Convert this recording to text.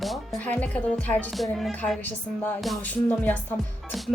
Her ne kadar o tercih döneminin kargaşasında ya şunu da mı yazsam, tıp mı